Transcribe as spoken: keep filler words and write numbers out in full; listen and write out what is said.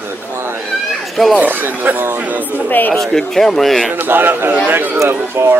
The client. It's got a lot of, Send them on up. That's a good camera, ain't it? Send them on up to the next level bar.